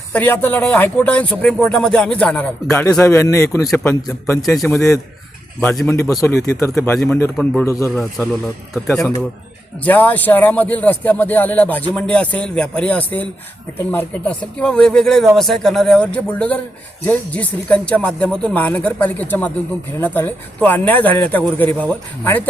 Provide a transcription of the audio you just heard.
तर याचा लढाई हायकोर्ट आणि सुप्रीम कोर्टामध्ये आम्ही जाणार आहोत. गाडेसाहेब यांनी 1985मध्ये भाजीमंडी बसवली होती, तर ते भाजीमंडीवर पण बुलडोजर चालवलं, तर त्या संदर्भात? ज्या शहरामधील रस्त्यामध्ये आलेल्या भाजीमंडी असेल, व्यापारी असेल, मटन मार्केट असेल किंवा वेगवेगळे व्यवसाय करणाऱ्यावर जे बुलडोजर जी श्रीकांतच्या माध्यमातून, महानगरपालिकेच्या माध्यमातून फिरण्यात आले, तो अन्याय झालेला त्या गोरगरिबावर आणि.